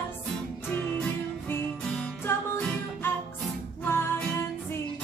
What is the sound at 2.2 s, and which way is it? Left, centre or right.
Music, left.